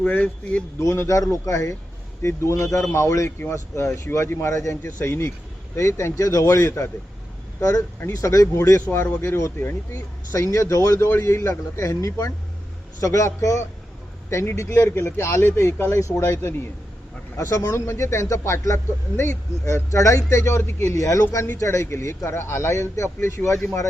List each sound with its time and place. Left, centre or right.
0.0 s speech: left
0.8 s speech: left